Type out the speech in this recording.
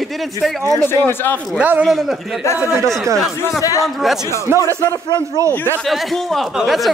Didn't stay on the bar. This afterwards. No. That definitely doesn't count. That's not a front roll. No, that's not a front roll. That's a pull up. That's a